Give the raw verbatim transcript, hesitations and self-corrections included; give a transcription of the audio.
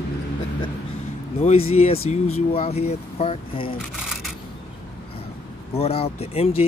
Noisy as usual out here at the park, and I brought out the M J.